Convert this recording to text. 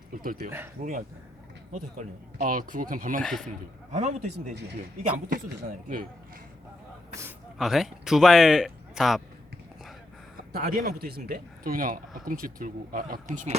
어떨 때요? 롤링 할 때. 너도 헷갈려. 아, 그거 그냥 발만 붙어 있으면 돼요. 발만 붙어 있으면 되지. 네. 이게 안 붙어 있어도 되잖아, 이렇게. 네. 아, 그래? 두 발 다. 다리에만 붙어 있으면 돼? 저 그냥 앞꿈치 들고, 아, 앞꿈치만.